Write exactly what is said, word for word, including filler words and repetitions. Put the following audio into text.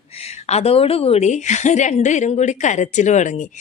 അതോടുകൂടി രണ്ടുപേരും കൂടി കരച്ചിൽ തുടങ്ങി.